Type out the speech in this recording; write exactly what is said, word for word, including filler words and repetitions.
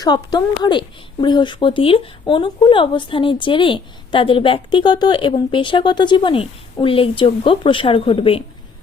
সপ্তম ঘরে বৃহস্পতির অনুকূল অবস্থানের জেরে তাদের ব্যক্তিগত এবং পেশাগত জীবনে উল্লেখযোগ্য প্রসার ঘটবে।